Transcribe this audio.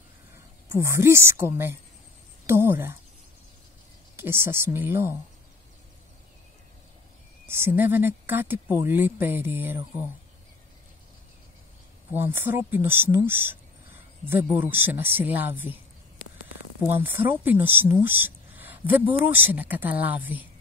Που βρίσκομαι τώρα και σας μιλώ, συνέβαινε κάτι πολύ περίεργο που ο ανθρώπινος νους δεν μπορούσε να συλλάβει, που ο ανθρώπινος νους δεν μπορούσε να καταλάβει.